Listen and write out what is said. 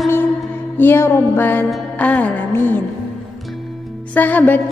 Amin ya Rabbal Alamin. Sahabat.